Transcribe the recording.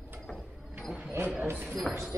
Okay, those two are still.